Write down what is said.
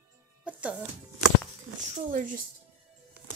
What the? Controller just.